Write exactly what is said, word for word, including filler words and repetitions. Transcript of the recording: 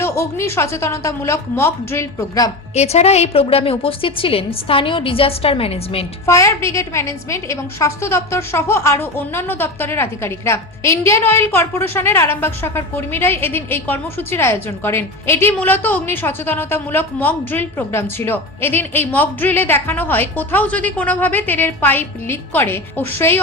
অগ্নি সচেতনতামূলক mock drill programme. এছাড়া এই প্রোগ্রামে উপস্থিত ছিলেন স্থানীয় disaster management, fire brigade management এবং স্বাস্থ্য দপ্তর সহ আরও অন্যান্য দপ্তরের আধিকারিকরা। ইন্ডিয়ান অয়েল কর্পোরেশনের আরামবাগ শাখার কর্মীরাই এদিন এই কর্মসূচির আয়োজন করেন। এটি মূলত অগ্নি সচেতনতামূলক mock drill programme ছিল। এদিন এই মক ড্রিলে দেখানো হয়, কোথাও যদি কোনোভাবে তেলের পাইপ লিক করে ও সেই।